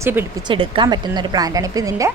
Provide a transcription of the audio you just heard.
പിടിപ്പിച്ചെടുക്കാൻ പറ്റുന്ന ഒരു പ്ലാന്റാണ്. ഇപ്പോൾ ഇതിന്റെ